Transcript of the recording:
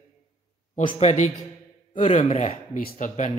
Most pedig örömre bíztat bennünket.